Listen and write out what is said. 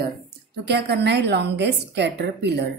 तो क्या करना है? Longest caterpillar.